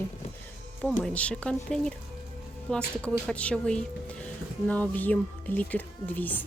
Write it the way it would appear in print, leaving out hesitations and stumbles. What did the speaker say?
Поменше контейнер пластиковий харчовий на об'єм літр 200.